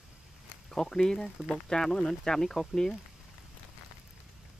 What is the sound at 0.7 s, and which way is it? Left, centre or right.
Speech, centre.